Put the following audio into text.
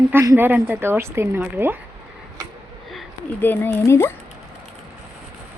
ತಂದಾರಂತ ತೋರಿಸ್ತೀನಿ ನೋಡ್ರಿ. ಇದೇನ ಏನಿದು?